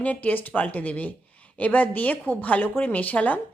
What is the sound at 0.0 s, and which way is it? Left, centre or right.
A woman's voice, left.